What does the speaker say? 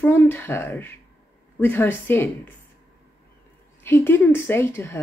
Her with her sins. He didn't say to her,